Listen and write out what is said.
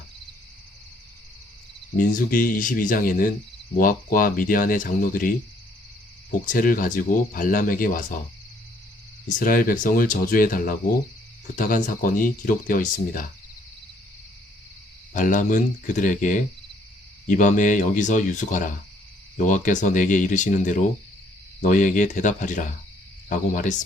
민수기 22장에는 모압과 미디안의 장로들이 복채를 가지고 발람에게 와서 이스라엘 백성을 저주해 달라고 부탁한 사건이 기록되어 있습니다. 발람은 그들에게 이 밤에 여기서 유숙하라. 여호와께서 내게 이르시는 대로 너희에게 대답하리라 라고 말했습니다.